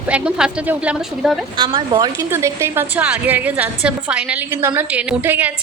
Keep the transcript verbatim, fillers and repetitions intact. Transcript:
একদম ফার্স্টে যে উঠলে আমাদের সুবিধা হবে। আমার বর কিন্তু দেখতেই পাচ্ছ আগে আগে যাচ্ছে। ফাইনালি কিন্তু আমরা ট্রেনে উঠে গেছি।